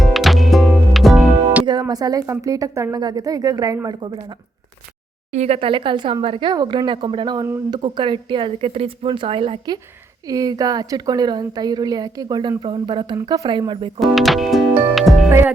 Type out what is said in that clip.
ಈಗ ಮಸಾಲೆ ಕಂಪ್ಲೀಟಾಗಿ ತಣ್ಣಗಾಗಿದೆ. ಈಗ ಗ್ರೈಂಡ್ ಮಾಡ್ಕೊಬಿಡೋಣ. ಈಗ ತಲೆಕಾಲು ಸಾಂಬಾರಿಗೆ ಒಗ್ಗರಣೆ ಹಾಕ್ಕೊಂಬಿಡೋಣ. ಒಂದು ಕುಕ್ಕರ್ ಇಟ್ಟು ಅದಕ್ಕೆ 3 ಸ್ಪೂನ್ಸ್ ಆಯಿಲ್ ಹಾಕಿ, ಈಗ ಹಚ್ಚಿಟ್ಕೊಂಡಿರೋಂಥ ಈರುಳ್ಳಿ ಹಾಕಿ ಗೋಲ್ಡನ್ ಬ್ರೌನ್ ಬರೋ ತನಕ ಫ್ರೈ ಮಾಡಬೇಕು. ಫ್ರೈ.